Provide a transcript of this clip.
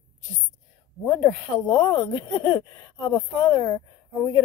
Just wonder how long, Abba Father, are we going